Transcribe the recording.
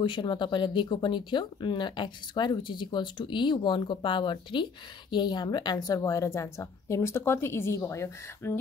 क्वेसनमा तपाईँलाई दिएको पनि थियो, x square which is equals to e 1को power 3, यही हाम्रो एन्सर भएर जान्छ। हेर्नुहोस् त कति इजी भयो।